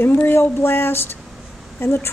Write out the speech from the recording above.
Embryoblast and the